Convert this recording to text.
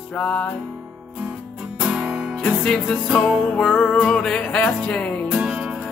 Stride. Just seems this whole world, it has changed.